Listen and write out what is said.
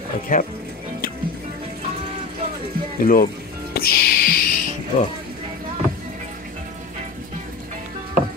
A cap. Y luego, oh.